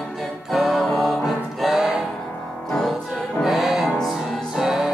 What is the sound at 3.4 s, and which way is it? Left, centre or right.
Music, centre.